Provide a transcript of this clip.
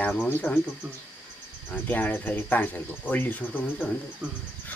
लामो हुन्छ हुन्थ्यो। त्यहाँबाट फेरि 500को ओल्ली छोटो हुन्छ हुन्थ्यो।